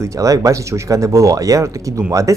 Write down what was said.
Але, як бачите, чувачка не було. А я таки думаю, а де